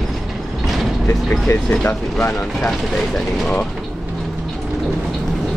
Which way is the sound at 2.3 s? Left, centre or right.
Centre.